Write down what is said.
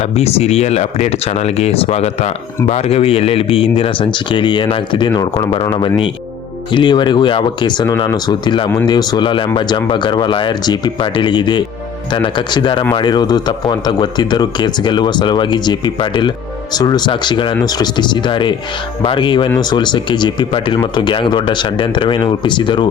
Abhi serial update ಚಾನಲ್ಗೆ ಸ್ವಾಗತ. Bhargavi LLB ಇಂದಿನ ಸಂಚಿಕೆಯಲ್ಲಿ ಏನಾಗ್ತಿದೆ ನೋಡ್ಕೊಂಡು ಬರೋಣ ಬನ್ನಿ. ಇಲ್ಲಿಯವರೆಗೂ ಯಾವ ಕೇಸನ್ನು ನಾನು ಸೋತಿಲ್ಲ, ಮುಂದೆಯೂ ಸೋಲಲ್ಲ ಎಂಬ ಜಂಬ ಗರ್ವ ಲಾಯರ್ JP ಪಾಟೀಲ್ಗಿದೆ. ತನ್ನ ಕಕ್ಷಿದಾರ ಮಾಡಿರುವುದು ತಪ್ಪು ಅಂತ ಗೊತ್ತಿದ್ದರೂ ಕೇಸ್ ಗೆಲ್ಲುವ ಸಲುವಾಗಿ JP Patil ಸುಳ್ಳು ಸಾಕ್ಷಿಗಳನ್ನು ಸೃಷ್ಟಿಸಿದ್ದಾರೆ. ಭಾರ್ಗವಿಯನ್ನು ಸೋಲಿಸಕ್ಕೆ JP Patil ಮತ್ತು ಗ್ಯಾಂಗ್ ದೊಡ್ಡ ಷಡ್ಯಂತ್ರವೇ ರೂಪಿಸಿದರು.